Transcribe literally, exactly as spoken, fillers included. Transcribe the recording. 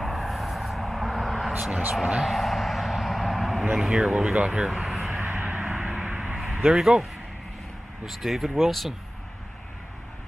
That's a nice one, eh? And then here, what we got here? There you go. There's David Wilson.